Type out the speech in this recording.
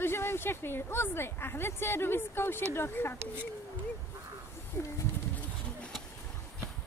Už umím všechny uzly a hned si je jdu vyzkoušet do chaty.